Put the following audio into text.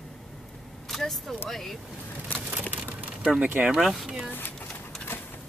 Just the light. From the camera? Yeah.